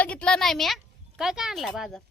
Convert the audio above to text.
बघितलं नाही मी हा. काय काय आणलाय बाजार?